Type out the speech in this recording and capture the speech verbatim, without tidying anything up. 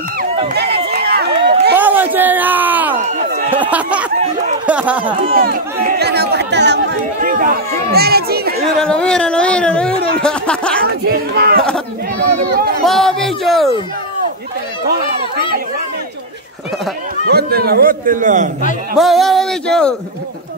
¡Vamos, chica! Ya no aguanta la mano. Míralo, míralo, míralo, míralo. ¡Vamos, bicho! Bótela, bótela. ¡Vamos, vamos, bicho!